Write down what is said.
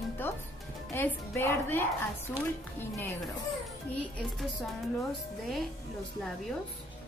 Es verde, azul y negro. Y estos son los de los labios.